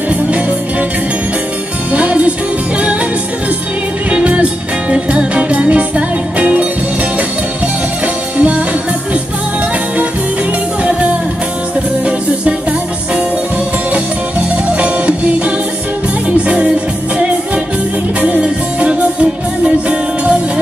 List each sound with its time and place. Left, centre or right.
0.1 s music: right
1.9 s music: right
4.1 s music: right
8.4 s music: right
10.8 s music: right
14.8 s music: right
18.4 s music: right